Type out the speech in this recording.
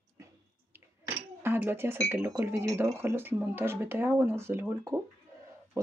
أنا دلوقتي هسجل لكم الفيديو ده واخلص المونتاج بتاعه وانزله لكم.